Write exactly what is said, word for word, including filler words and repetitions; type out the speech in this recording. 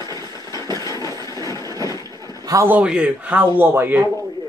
How low are you? How low are you?